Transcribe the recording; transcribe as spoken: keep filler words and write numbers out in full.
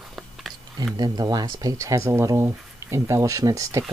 And then the last page has a little embellishment sticker.